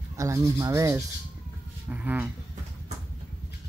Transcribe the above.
A la misma vez. Ajá.